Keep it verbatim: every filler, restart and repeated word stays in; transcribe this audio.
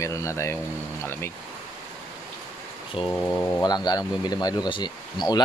Meron na tayong malamig. So walang gaanong bumili mga idol kasi maulan.